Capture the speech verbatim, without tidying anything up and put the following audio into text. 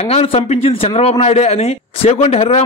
రంగాను చంపించింది చంద్రబాబు నాయుడే అని చేగొండి హరిరామ.